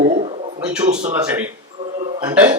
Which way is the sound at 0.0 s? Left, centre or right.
Centre.